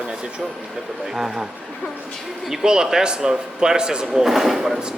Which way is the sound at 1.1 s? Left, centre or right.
Centre.